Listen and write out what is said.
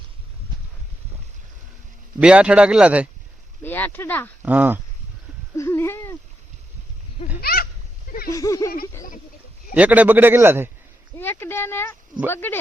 બે આઠડા કેટલા થાય? બે આઠડા. હા. એકડે બગડે કેટલા થાય? એક ડે ને બગડે.